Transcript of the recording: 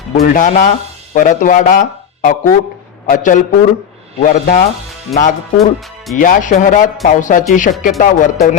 बुलढाणा, परतवाडा, अकोट, अचलपूर, वर्धा, नागपूर या शहरात पावसाची शक्यता वर्तवण्यात.